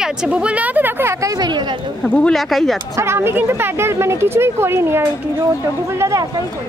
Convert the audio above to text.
আছে। বুবুল দাদা তো দেখো একাই বেরিয়ে গেল। বুবুল একাই যাচ্ছে। আর আমি কিন্তু প্যাডেল মানে কিছুই করিনি আর কি, রোড বুবুল দাদা একাই।